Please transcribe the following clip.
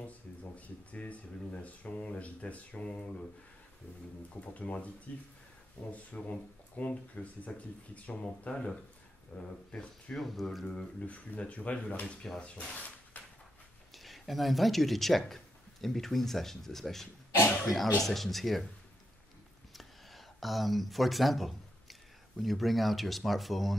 Ces anxiétés, ces ruminations, l'agitation, le comportement addictif, on se rend compte que ces afflictions mentales perturbent le flux naturel de la respiration. And I invite you to check in between sessions, especially in between our sessions here. For example, when you bring out your smartphone.